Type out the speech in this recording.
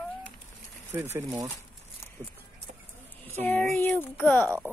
फेरि more. Here you go.